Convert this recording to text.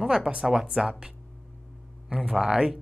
Não vai passar WhatsApp. Não vai.